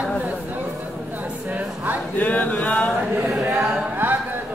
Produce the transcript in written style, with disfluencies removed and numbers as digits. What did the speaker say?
ሃሌ ሉያ።